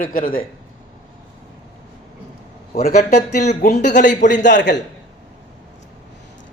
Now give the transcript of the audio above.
இருக்கிறது. ஒரு கட்டத்தில் குண்டுகளை பொழிந்தார்கள்.